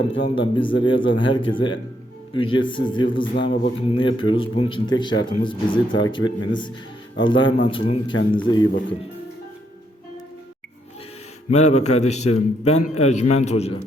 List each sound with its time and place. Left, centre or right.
0.2 s speech: centre
3.3 s speech: left
3.6 s a man's voice: left
11.4 s speech: left